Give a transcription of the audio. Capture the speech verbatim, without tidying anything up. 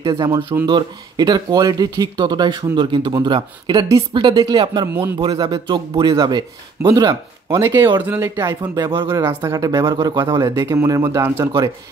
যেমন সুন্দর, এটার কোয়ালিটি ঠিক ততটাই সুন্দর কিন্তু বন্ধুরা। এটা ডিসপ্লেটা দেখলে আপনার মন ভরে যাবে, চোখ ভরে যাবে। বন্ধুরা, অনেকেই অরিজিনাল একটি আইফোন ব্যবহার করে রাস্তাঘাটে ব্যবহার করে কথা বলে, দেখে মনের মধ্যে আনচান করে।